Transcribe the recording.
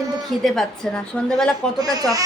কিন্তু খিদে পাচ্ছে না। সন্ধ্যাবেলা কতটা চপ।